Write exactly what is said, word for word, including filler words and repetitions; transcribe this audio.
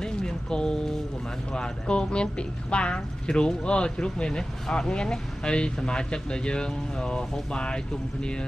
នេះមានគោប្រហែលក្បាលដែរ? គោមានពីរក្បាល។ ជ្រូកអូជ្រូកមានទេ? អត់មានទេ។ ហើយសមាជិកដែលយើងហូបបាយជុំគ្នា។